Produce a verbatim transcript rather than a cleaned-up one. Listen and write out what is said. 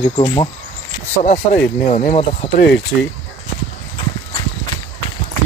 म सरासर हेर्ने हो भने म त खत्रै हेर्छु है।